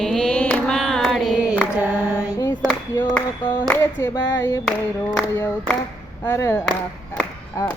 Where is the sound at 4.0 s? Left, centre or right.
Left.